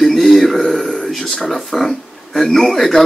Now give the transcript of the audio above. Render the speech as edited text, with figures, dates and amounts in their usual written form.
Tenir jusqu'à la fin. Et nous également.